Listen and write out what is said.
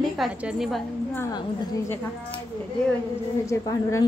चरणी उद्धरी जगा. जय देव जय जय जय पांडुरंग.